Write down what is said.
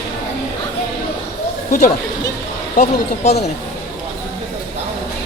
కూర్చోడా, లోపల కూర్చో, పోదాం కానీ.